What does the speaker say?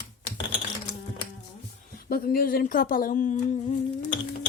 Bakın, gözlerim kapalı.